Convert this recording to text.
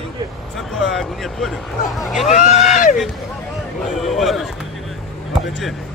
Sabe qual é a agonia toda? Ninguém quer tomar nada, Robert. Robert.